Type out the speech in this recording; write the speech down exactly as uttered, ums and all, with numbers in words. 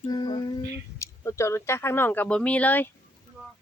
อืมรถจอดรถจักรทางน้องก็บ่มีเลย บ่